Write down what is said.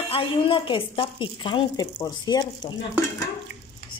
Hay una que está picante, por cierto.